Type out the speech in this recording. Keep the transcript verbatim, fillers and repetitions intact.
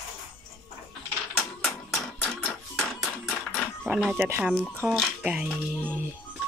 ป้านาจะทำข้อไก่